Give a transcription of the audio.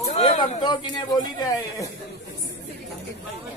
ये भक्तों की ने बोली जाए।